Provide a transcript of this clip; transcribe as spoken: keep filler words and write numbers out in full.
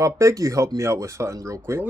I beg you help me out with something real quick.